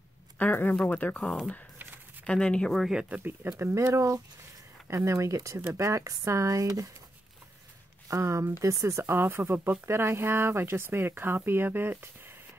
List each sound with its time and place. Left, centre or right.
0.4 s speech: left
2.9 s speech: centre
3.4 s speech: right
3.9 s speech: right
8.1 s speech: right
9.0 s speech: right